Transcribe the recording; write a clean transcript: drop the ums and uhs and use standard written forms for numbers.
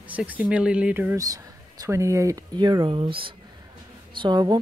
60 milliliters, 28 euros. So I won't